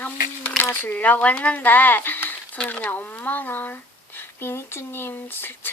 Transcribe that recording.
한 번만 주려고 했는데 저는 그냥 엄마나 미니쭈님.